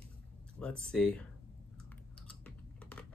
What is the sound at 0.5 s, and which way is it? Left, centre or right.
Speech, centre.